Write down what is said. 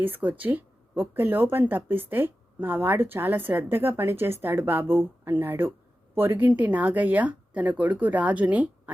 తీసుకొచ్చి, ఒక్క లోపం తప్పిస్తే మావాడు చాలా శ్రద్ధగా పనిచేస్తాడు బాబూ అన్నాడు. పొరుగింటి నాగయ్య తన కొడుకు రాజుని.